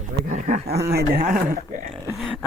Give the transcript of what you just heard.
મેદાન.